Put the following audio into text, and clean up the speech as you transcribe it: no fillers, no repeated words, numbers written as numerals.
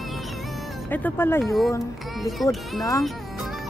Ito pala yun. Likod ng